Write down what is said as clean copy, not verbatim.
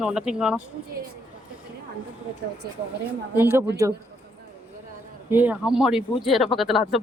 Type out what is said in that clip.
ஒன்னத்தையும் காணோம். எங்க பூஜை? ஏ ஆமாடி, பூஜை அறை பக்கத்துல அந்த.